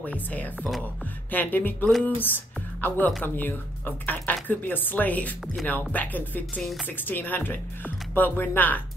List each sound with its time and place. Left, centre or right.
0.0 s speech: left